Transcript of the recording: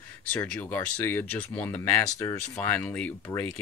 Sergio Garcia just won the Masters, finally breaking.